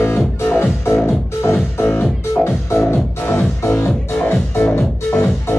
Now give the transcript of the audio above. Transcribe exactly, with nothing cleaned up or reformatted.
(no speech)